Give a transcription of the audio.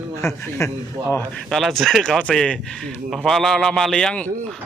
40,000 กว่า อ๋อตอนเราซื้อเขาสี่ 40,000 พอเรามาเลี้ยง ซื้อ